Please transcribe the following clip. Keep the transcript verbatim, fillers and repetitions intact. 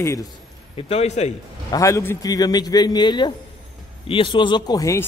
Guerreiros. Então é isso aí. A Hilux incrivelmente vermelha e as suas ocorrências.